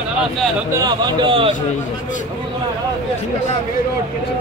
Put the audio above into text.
হয়েই যাচ্ছে, ঠিক আছে।